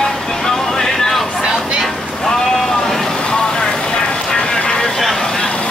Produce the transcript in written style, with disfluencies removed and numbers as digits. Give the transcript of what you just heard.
Selfie?